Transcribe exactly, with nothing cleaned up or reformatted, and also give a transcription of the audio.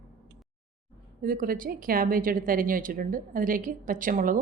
ഇത് കുറച്ച് ക്യാബേജ് എടുത്ത് അരിഞ്ഞ് വെച്ചിട്ടുണ്ട്. അതിലേക്ക് പച്ചമുളകും.